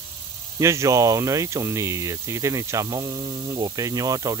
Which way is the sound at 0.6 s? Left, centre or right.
Right.